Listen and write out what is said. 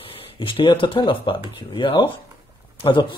Ich stehe ja total auf Barbecue. Ihr auch? Also,